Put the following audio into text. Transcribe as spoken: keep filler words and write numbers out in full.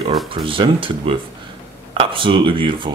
Are presented with. Absolutely beautiful.